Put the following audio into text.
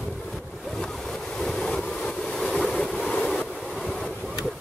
(no speech)